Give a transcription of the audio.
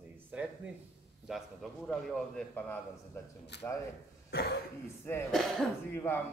I sretni da smo dogurali ovde, pa nadam se da ćemo i dalje. I sve vas pozivam.